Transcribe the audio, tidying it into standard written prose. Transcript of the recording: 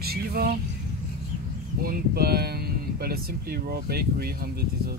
Shiva und bei der Simply Raw Bakery haben wir diese